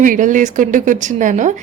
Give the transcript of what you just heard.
వీడియోలు తీసుకుంటూ కూర్చున్నాను.